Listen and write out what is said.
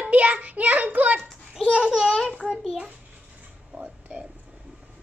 Dia nyangkut. Iya, nyangkut dia. Hotel.